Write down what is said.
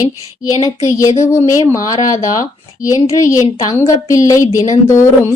எனக்கு எதுவுமே மாறாதா என்று என் தங்கப்பிள்ளை தினந்தோறும்.